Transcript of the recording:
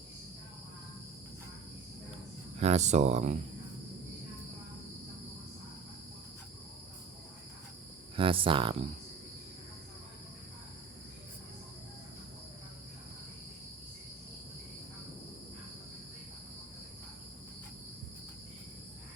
52 53